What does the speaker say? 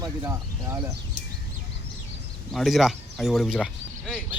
மாத்திட்டான் ஆளு. அடிச்சிரா. ஐயோ, ஓடி போச்சுடா.